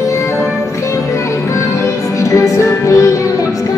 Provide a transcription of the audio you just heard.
ამხიბლე ყალის, მას უპრიალებს.